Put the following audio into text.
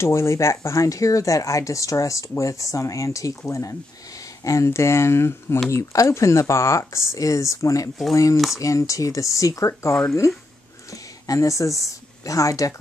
Doily back behind here that I distressed with some antique linen. And then when you open the box is when it blooms into the secret garden. And this is how I decorated.